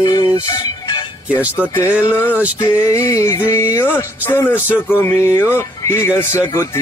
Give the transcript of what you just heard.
Και στο τέλος και οι δύο στο νοσοκομείο πήγαν σαν.